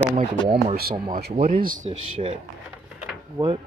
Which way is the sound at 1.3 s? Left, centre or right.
Right.